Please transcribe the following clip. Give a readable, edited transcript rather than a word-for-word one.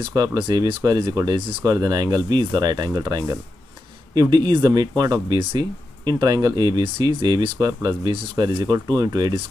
Square plus AB square is equal to AC square, then angle B is the right angle triangle. If D is the midpoint of BC, in triangle ABC is AB square plus BC square is equal to 2 into AD.